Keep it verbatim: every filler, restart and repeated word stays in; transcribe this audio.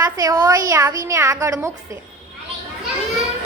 પાસે હોય એ આવીને આગળ મૂકશે.